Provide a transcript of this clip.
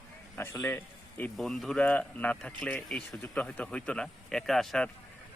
আসলে এই বন্ধুরা না থাকলে এই সুযোগটা হয়তো হইতো না। একা আসার।